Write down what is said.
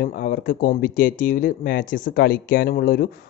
അവർക്ക് കോമ്പറ്റേറ്റീവിൽ മാച്ചസ് കളിക്കാനുമുള്ളൊരു.